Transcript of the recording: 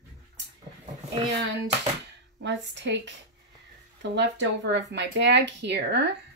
And let's take the leftover of my bag here.